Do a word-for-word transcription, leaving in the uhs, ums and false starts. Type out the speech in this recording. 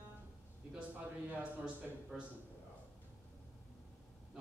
Because Father, He has no respect of person.